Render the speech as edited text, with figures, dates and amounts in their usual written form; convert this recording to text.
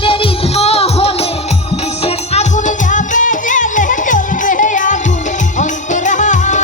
হৃদ মহলে। বিশ্বের আগুন যাবে জ্বেলে, জ্বলবে আগুন অন্তরা।